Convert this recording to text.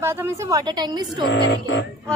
बाद हम इसे वाटर टैंक में स्टोर करेंगे।